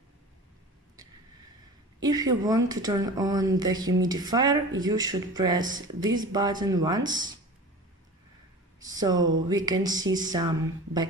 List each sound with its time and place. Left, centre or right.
2.0 s speech: centre
8.8 s speech: centre